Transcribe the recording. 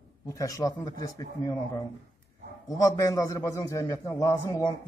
Bu təşkilatın da perspektivinə inanıram. Qubad bəyin də Azərbaycan cəmiyyətinə lazım olan.